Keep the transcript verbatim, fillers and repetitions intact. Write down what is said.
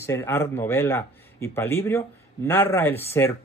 Art Novella y Palibrio, narra el